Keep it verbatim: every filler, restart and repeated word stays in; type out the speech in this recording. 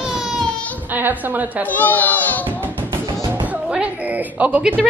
I have someone attached to me. Go ahead. Oh, go get the